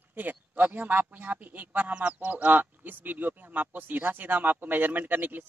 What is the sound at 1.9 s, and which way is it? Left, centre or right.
Speech, centre.